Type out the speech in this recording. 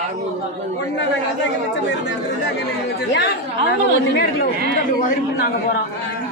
ஏன் அவங்க ஒண்ணுமே எடுக்கல, அப்படி உதறி நாங்க போறோம்.